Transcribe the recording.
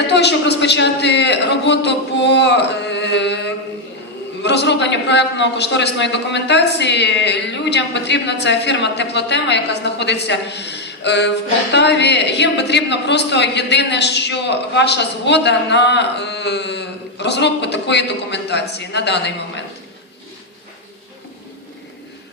Для того, щоб розпочати роботу по розробленню проектно-кошторисної документації, людям потрібна ця фірма «Теплотема», яка знаходиться в Полтаві. Їм потрібно просто єдине, що ваша згода на розробку такої документації на даний момент.